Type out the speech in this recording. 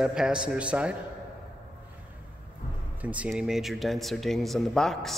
That passenger side. Didn't see any major dents or dings on the box.